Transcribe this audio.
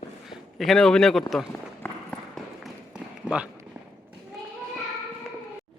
এখানে অভিনয় করতো। বাহ।